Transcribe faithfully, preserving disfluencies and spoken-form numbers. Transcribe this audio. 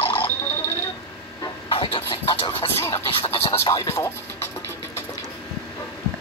I don't think Pato has seen a fish that lives in the sky before.